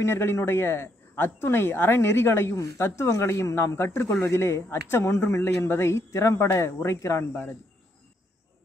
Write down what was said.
கவிஞர்களினுடைய அத்துணை அறநெறிகளையும் தத்துவங்களையும் நாம் கற்றுக்கொள்வதிலே அச்சம் ஒன்றும் இல்லை என்பதை திறம்பட உரைக்கிறான் பாரதி.